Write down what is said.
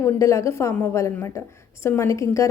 ఉండలాగా form అవ్వాలన్నమాట. So మనకి ఇంకా